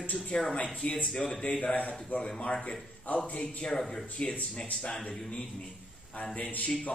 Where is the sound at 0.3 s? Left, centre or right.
Left.